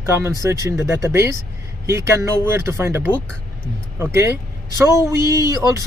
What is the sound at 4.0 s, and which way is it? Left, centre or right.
Speech, centre.